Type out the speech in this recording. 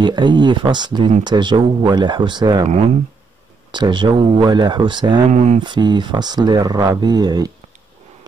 أي فصل تجول حسام؟ تجول حسام في فصل الربيع.